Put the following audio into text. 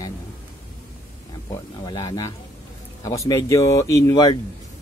Yan, oh. Yan po, nawala na. Tapos medyo inward.